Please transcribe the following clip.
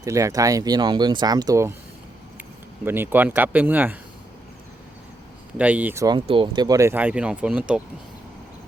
ที่แรกไทยพี่น้องเบิ่งสามตัว บัดนี้ก่อนกลับไปเมื่อ ได้อีกสองตัวแต่บ่ได้ไทยพี่น้องฝนมันตก